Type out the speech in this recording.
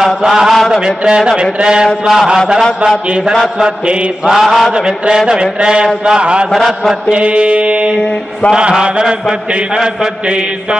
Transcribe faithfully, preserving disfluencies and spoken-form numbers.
स्वाहा सवित्रे सवित्रे स्वाहा सरस्वती सरस्वती स्वाहा सवित्रे सवित्रे स्वाहा सरस्वती स्वाहा सरस्वत्यै सरस्वत्यै।